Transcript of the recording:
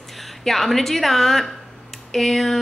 Yeah, I'm gonna do that. And